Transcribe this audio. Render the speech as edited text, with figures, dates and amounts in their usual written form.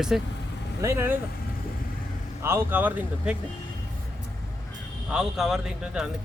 नहीं रहने दो। ఆవు కవర్ తింటుంది, ఫేక్. ఆవు కవర్ తింటుంది, అందుకే.